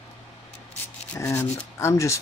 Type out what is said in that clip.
And I'm just